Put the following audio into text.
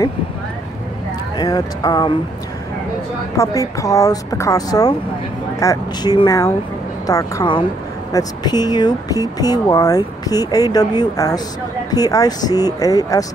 At puppypawspicasso@gmail.com. That's PUPPYPAWSPICASSO.